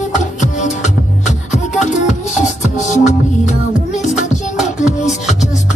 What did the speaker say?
I got delicious taste. You need a woman's touch in your place. Just.